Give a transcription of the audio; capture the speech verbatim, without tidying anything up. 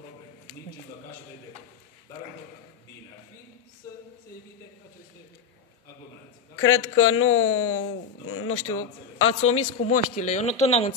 Probleme, nici în lăcașele de vot. Dar, încă o dată, bine ar fi să se evite aceste aglomerații. Da? Cred că nu, nu știu, ați omis cu măștile. Eu nu tot n-am înțeles.